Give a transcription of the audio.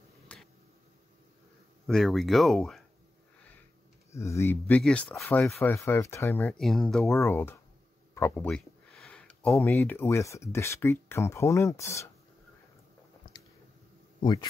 There we go. The biggest 555 timer in the world, probably. All made with discrete components, which